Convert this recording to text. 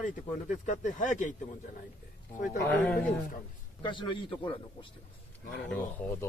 ってこういうので使って早きゃいいってもんじゃないんで、そういった時に使うんです。昔のいいところは残してます。なるほど。